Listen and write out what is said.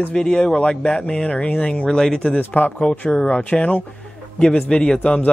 This video or like Batman or anything related to this pop culture channel, give this video a thumbs up.